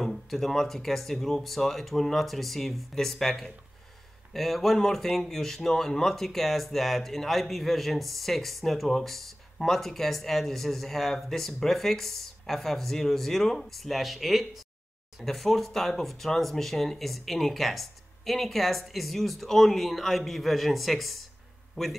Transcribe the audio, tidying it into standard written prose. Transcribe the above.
To the multicast group, so it will not receive this packet. One more thing you should know in multicast, that in IP version 6 networks, multicast addresses have this prefix FF00/8. The fourth type of transmission is anycast. Anycast is used only in IP version 6. With